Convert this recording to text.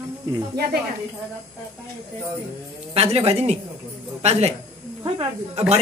यहाँ देखा। पाँचले खुवाइदिनु नि, पाँचलाई। खै पाँचले? भरे।